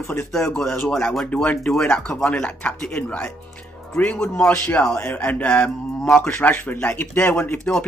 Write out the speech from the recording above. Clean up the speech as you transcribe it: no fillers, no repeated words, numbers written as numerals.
For the third goal as well, like when the way that Cavani like tapped it in, right? Greenwood, Martial, and Marcus Rashford, like if they were